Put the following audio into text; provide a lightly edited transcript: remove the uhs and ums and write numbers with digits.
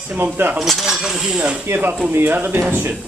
ال maximum تاعهم 32,000، كيف أعطوه 100؟ هذا بيهشل.